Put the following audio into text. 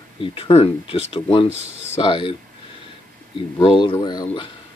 You turn just to one side, you roll it around.